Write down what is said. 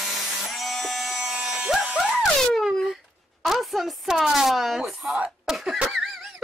Woohoo! Awesome sauce! Oh, it's hot.